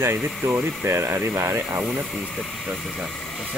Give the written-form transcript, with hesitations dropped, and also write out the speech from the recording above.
I vettori per arrivare a una pista piuttosto che.